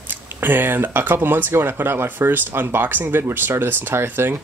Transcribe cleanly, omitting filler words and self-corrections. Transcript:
And a couple months ago when I put out my first unboxing vid, which started this entire thing,